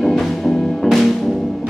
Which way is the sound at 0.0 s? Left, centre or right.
Centre.